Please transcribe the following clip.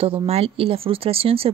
Todo mal y la frustración se